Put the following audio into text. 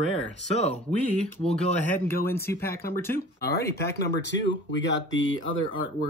Rare. So we will go ahead and go into pack number 2. Alrighty, pack number 2. We got the other artwork.